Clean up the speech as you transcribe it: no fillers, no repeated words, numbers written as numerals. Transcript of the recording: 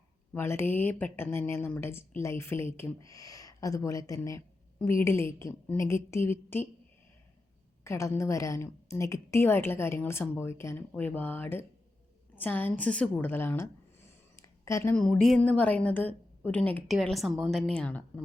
വളരെ പെട്ടെന്ന് തന്നെ നമ്മുടെ ലൈഫിലേക്കും അതുപോലെ തന്നെ വീടിലേക്കും നെഗറ്റിവിറ്റി കടന്നു വരാനും നെഗറ്റീവായിട്ടുള്ള കാര്യങ്ങൾ സംഭവിക്കാനും ഒരുപാട് ചാൻസസ് കൂടുതലാണ്. കാരണം മുടി എന്ന് പറയുന്നത് ഒരു നെഗറ്റീവായിട്ടുള്ള സംഭവം തന്നെയാണ്.